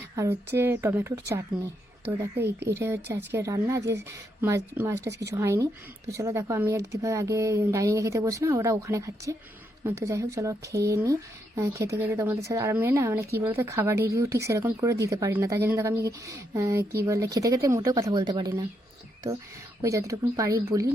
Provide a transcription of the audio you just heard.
আর হচ্ছে টমেটোর চাটনি। তো দেখো এটাই হচ্ছে আজকের রান্না। আজকে মাছ মাছ টাছ কিছু হয়নি। তো চলো দেখো আমি আর দিদিভাই আগে ডাইনিংয়ে খেতে বসলাম, ওরা ওখানে খাচ্ছে। তো যাই হোক চলো খেয়ে নিই। খেতে খেতে তোমাদের সাথে আর আমি না মানে কী বলতো খাবার রিভিউ ঠিক সেরকম করে দিতে পারি না, তাই জন্য দেখো আমি কী বলে খেতে খেতে মোটেও কথা বলতে পারি না। তো ওই যতটুকু পারি বলি।